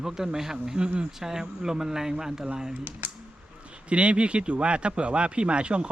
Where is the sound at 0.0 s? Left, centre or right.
Centre.